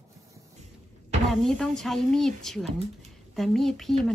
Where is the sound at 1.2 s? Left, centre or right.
Centre.